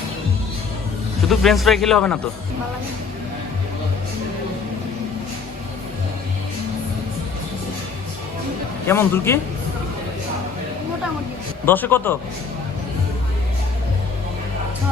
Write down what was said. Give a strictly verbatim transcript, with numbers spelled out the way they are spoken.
শুধু French fry খেলে হবে না তো। কেমন তুর্কি? মোটামুটি। দশে কত?